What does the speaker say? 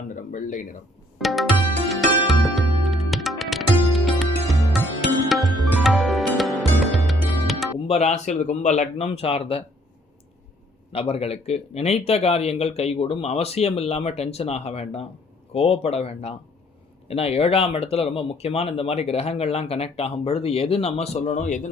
நிறம் வெள்ளை நிறம். கும்ப ராசி அல்லது கும்ப லக்னம் சார்ந்த நபர்களுக்கு நினைத்த காரியங்கள் கைகூடும். அவசியம் இல்லாமல் டென்ஷன் ஆக வேண்டாம், கோவப்பட வேண்டாம். ஏன்னா 7ஆம் இடத்துல ரொம்ப முக்கியமான இந்த மாதிரி கிரகங்கள்லாம் கனெக்ட் ஆகும் பொழுது எது நம்ம சொல்லணும், எது